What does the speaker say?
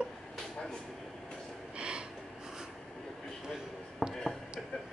5回も無理に言いましたけど、こんな苦しないと思いますけどね。